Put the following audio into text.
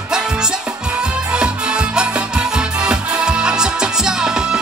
เฮ้ยชะ อะชะชะชะ